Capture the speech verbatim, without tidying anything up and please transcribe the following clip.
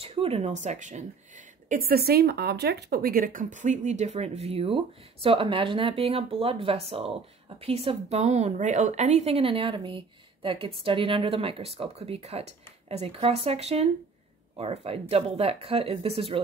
Longitudinal section. It's the same object, but we get a completely different view. So imagine that being a blood vessel, a piece of bone, right? Anything in anatomy that gets studied under the microscope could be cut as a cross-section, or if I double that cut, this is really